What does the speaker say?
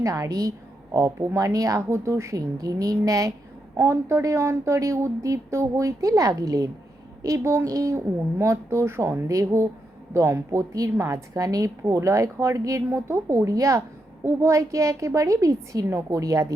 নারী অপমানে আহত সিংহিনীর ন্যায় অন্তরে অন্তরে উদ্দীপ্ত হইতে লাগিলেন এবং এই উন্মত্ত সন্দেহ দম্পতির মাঝখানে প্রলয় খড়গের মতো পড়িয়া উভয়কে একেবারে বিচ্ছিন্ন করিয়া দিল।